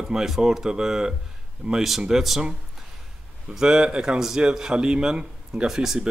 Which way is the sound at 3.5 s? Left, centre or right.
Centre.